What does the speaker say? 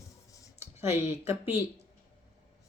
ใส่กะปิ